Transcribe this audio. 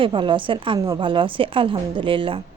ভালো আছেন, আমিও ভালো আছি আলহামদুলিল্লাহ।